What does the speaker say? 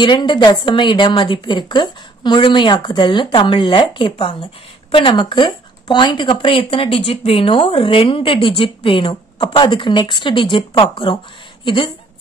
2 தசம இட மதிப்பிற்கு முழுமையாக்குதல்னு தமிழ்ல கேட்பாங்க. இப்ப நமக்கு பாயிண்ட்டுக்கு அப்புறம் எத்தனை டிஜிட் வேணும்? 2 டிஜிட் வேணும். அப்ப அதுக்கு நெக்ஸ்ட் டிஜிட் பாக்குறோம். இது.